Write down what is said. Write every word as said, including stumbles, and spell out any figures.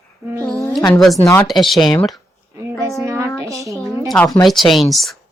Me and was not ashamed and was not ashamed of my chains.